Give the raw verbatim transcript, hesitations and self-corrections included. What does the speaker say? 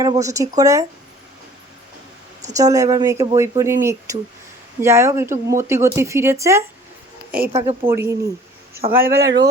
বসে ঠিক করে। চলো এবার মেয়েকে বই পড়িয়ে নিই একটু। যাই হোক, একটু মতি গতি ফিরেছে, এই ফাঁকে পড়িয়ে নিই। সকালবেলা রোজ।